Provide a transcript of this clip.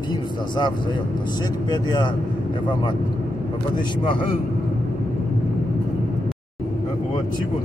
Pinus das árvores aí, ó. Tá cheio de pé de erva mate. Para fazer chimarrão. O antigo